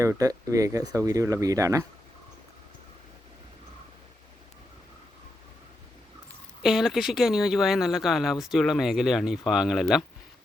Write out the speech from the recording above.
വേഗ സൗകര്യമുള്ള വീടാണ്. ഏലകൃഷിക്ക് അനുയോജ്യമായ നല്ല കാലാവസ്ഥയുള്ള മേഖലയാണ് ഈ ഭാഗങ്ങളെല്ലാം.